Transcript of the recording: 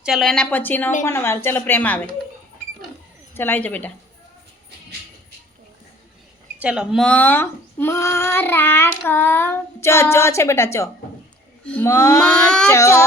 ચલો, એના પછીનો કોનો વાર? ચલો, પ્રેમ આવે. ચલો, આવી જાઓ બેટા. ચલો, મ. મ રા ક. ચ, ચ છે બેટા, ચ. મ ચ.